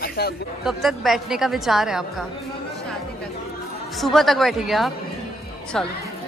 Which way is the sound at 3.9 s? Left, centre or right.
Centre.